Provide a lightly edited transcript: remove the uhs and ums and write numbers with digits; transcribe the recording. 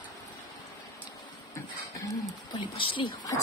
Поли, пошли, хватит.